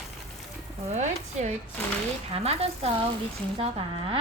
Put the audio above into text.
옳지, 옳지. 다 맞았어, 우리 진서가.